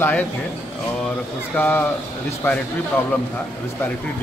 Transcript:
आए थे और उसका रिस्पायरेटरी प्रॉब्लम था, रिस्पायरेटरी।